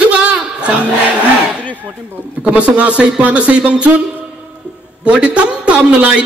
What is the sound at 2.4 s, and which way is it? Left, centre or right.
A man's voice, right.